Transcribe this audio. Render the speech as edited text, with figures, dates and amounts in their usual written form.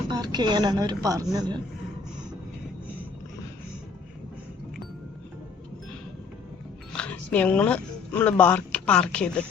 Park ചെയ്യാനാണ് അവർ പറഞ്ഞത്. നമ്മൾ പാർക്ക് ചെയ്തിട്ട്.